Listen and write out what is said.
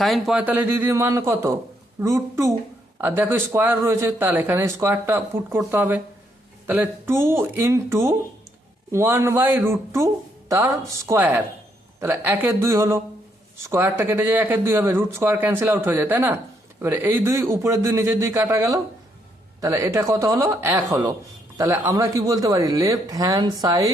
Sign 45 ডিগ্রির মান কত? Root two. আর দেখো, স্কোয়ার রয়েছে, তাহলে এখানে স্কোয়ারটা পুট করতে হবে। তাহলে two into one by root two তার স্কোয়ার। তাহলে একের দুই হলো। স্কোয়ারটা কেটে যায়, একের দুই হবে, root square cancel out হয়ে যায়, তাই না? এবারে এই দুই উপরের দুই নিচের দুই কাটা গেল। তাহলে এটা কত হলো? এক হলো। তাহলে আমরা কি বলতে পারি? Left hand side.